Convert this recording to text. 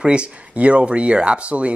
Increase year over year. Absolutely.